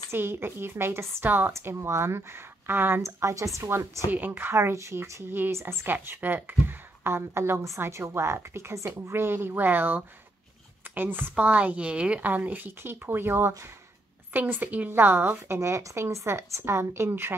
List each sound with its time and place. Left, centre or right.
0.1 s a woman's voice: right
1.6 s a woman's voice: right
3.0 s speech: right
4.1 s a woman's voice: right
4.6 s a woman's voice: right
5.3 s a woman's voice: right
5.9 s a woman's voice: right
7.0 s a woman's voice: right
9.1 s a woman's voice: right
14.9 s a woman's voice: right